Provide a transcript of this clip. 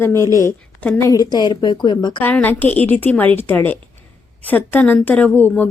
ಮೇಲೆ ತನ್ನ ಹಿಡಿತ ಇರಬೇಕು ಎಂಬ ಕಾರಣಕ್ಕೆ ಈ ರೀತಿ ಮಾಡಿರ್ತಾಳೆ. ಸತ್ತ ನಂತರವೂ.